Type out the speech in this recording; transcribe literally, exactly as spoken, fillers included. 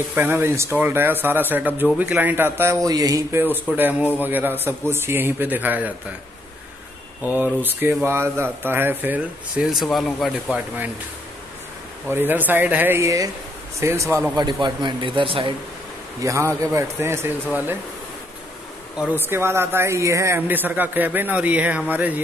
एक panel installed है, सारा सेटअप जो भी क्लाइंट आता है वो यहीं पे उसको डेमो वगैरह सब कुछ यहीं पे दिखाया जाता है। और उसके बाद आता है फिर सेल्स वालों का डिपार्टमेंट, और इधर साइड है ये सेल्स वालों का डिपार्टमेंट, इधर साइड यहाँ आके बैठते हैं सेल्स वाले। और उसके बाद आता है ये है M D sir का कैबिन, और ये है हमारे।